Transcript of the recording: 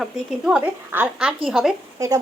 দিয়ে কিন্তু হবে। আর আর কি হবে এটা।